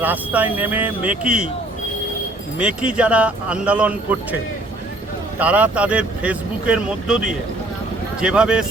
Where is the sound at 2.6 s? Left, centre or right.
Centre.